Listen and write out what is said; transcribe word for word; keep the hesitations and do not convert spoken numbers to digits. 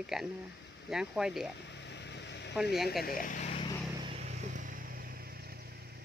กันนะคะยางควายแดด คนเลี้ยงกระแดด